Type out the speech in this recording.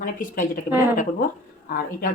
মানে fish fry যেটাকে বলে, ওটা করবো। আর এটা।